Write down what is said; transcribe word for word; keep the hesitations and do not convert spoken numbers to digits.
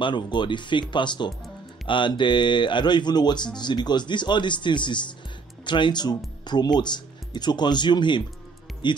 Man of God, a fake pastor. And uh, I don't even know what to say, because this all these things is trying to promote. It will consume him. It.